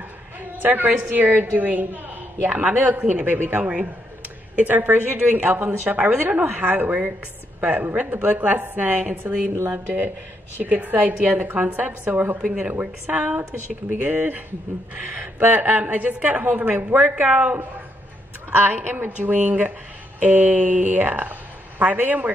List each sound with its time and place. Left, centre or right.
0.6 s a woman's voice: right
3.3 s a woman's voice: right
12.4 s speech: centre
13.1 s a woman's voice: right
17.2 s a woman's voice: right
18.5 s a woman's voice: right